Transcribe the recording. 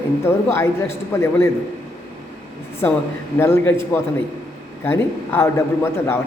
ఇంతవరకు 5 లక్షల రూపాయలు ఇవ్వలేదు. నెలలు గడిచిపోతున్నాయి, కానీ ఆ డబ్బులు మాత్రం రావట్లేదు.